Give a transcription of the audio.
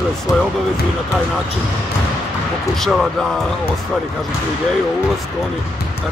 Svoje obaveze i na taj način pokušava da ostvari, kažem, tu ideju o ulasku. Oni